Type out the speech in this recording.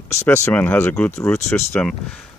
Specimen has a good root system.